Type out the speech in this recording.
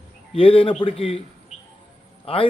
ఏదైనప్పటికీ ఆయన.